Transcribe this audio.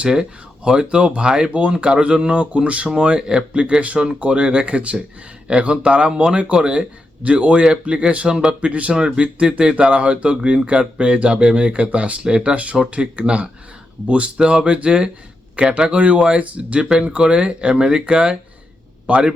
হয়তো ভাই বোন কারোর জন্য কোনো সময় অ্যাপ্লিকেশন করে রেখেছে, এখন তারা মনে করে যে ওই অ্যাপ্লিকেশন বা পিটিশনের ভিত্তিতেই তারা হয়তো গ্রিন কার্ড পেয়ে যাবে আমেরিকাতে আসলে। এটা সঠিক না। বুঝতে হবে যে category wise depend করে আমেরিকায়। পারিবারিক।